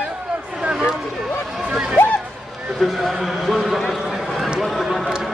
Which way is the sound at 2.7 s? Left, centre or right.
Centre.